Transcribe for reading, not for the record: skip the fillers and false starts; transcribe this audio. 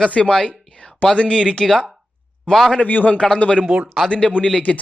രഹസ്യമായി പതുങ്ങിയിരിക്കുക. വാഹനവ്യൂഹം കടന്നു വരുമ്പോൾ അതിന്റെ മുന്നിലേക്ക്.